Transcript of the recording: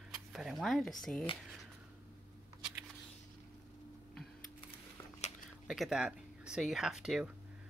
But I wanted to see. Look at that. So you have to.